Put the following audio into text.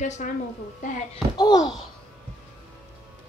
Guess I'm over with that. Oh!